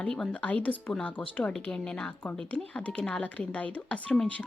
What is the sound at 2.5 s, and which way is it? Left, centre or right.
Speech, left.